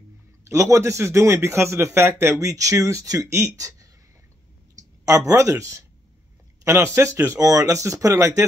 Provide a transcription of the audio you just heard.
Look what this is doing because of the fact that we choose to eat our brothers and our sisters, or let's just put it like this.